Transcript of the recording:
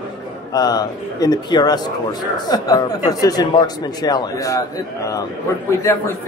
In the PRS courses, our Precision Marksman Challenge. Yeah, we definitely